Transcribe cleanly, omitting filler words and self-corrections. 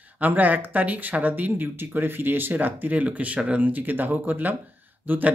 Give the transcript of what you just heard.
আমরা 1 তারিখ সারাদিন ডিউটি করে ফিরে এসে রাত্রিরে লোকেশ্বরানন্দজিকে দাহ করলাম। 2 তারিখ।